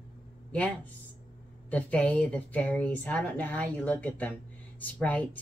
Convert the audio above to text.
Yes, the fae, the fairies, I don't know how you look at them. Sprite.